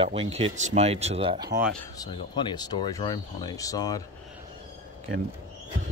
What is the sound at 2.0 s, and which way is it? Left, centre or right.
Speech, centre.